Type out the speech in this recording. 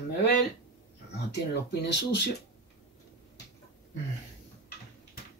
Mebel, tiene los pines sucios.